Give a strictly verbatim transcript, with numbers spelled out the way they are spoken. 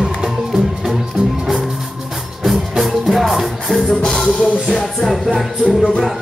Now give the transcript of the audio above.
Yo, it's about to go shots out back to the rap.